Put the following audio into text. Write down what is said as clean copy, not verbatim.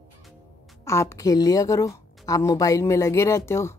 आप खेल लिया करो, आप मोबाइल में लगे रहते हो।